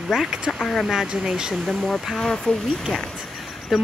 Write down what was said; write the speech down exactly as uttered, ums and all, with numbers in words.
Direct our imagination, the more powerful we get. The